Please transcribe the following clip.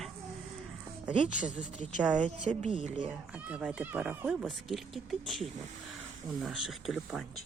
Рідше зустрічаються білі. А давайте порахуємо, скільки тичинок у наших тюльпанчиків.